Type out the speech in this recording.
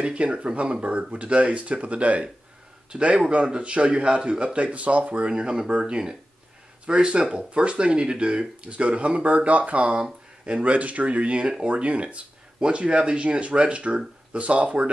Eddie Kendrick from Humminbird with today's tip of the day. Today we're going to show you how to update the software in your Humminbird unit. It's very simple. First thing you need to do is go to humminbird.com and register your unit or units. Once you have these units registered, the software